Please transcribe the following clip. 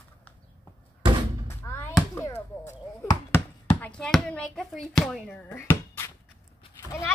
I'm terrible. I can't even make a three-pointer. And I